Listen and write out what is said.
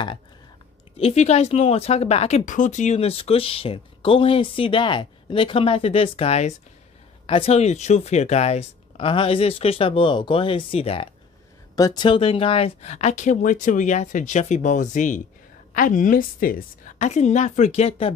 If you guys know what I'm talking about, I can prove to you in the description. Go ahead and see that. And then come back to this, guys. I tell you the truth here, guys. It's in the description down below. Go ahead and see that. But till then, guys, I can't wait to react to Jeffrey Ball Z. I missed this. I did not forget that.